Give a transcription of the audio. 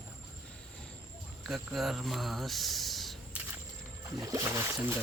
কাকার মাছ দেখতে পাচ্ছেন।